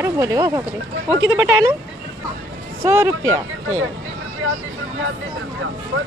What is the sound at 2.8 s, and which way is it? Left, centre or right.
Speech, centre.